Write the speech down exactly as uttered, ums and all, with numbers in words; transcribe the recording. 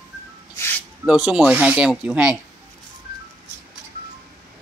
Lô số mười hai cây một triệu hai.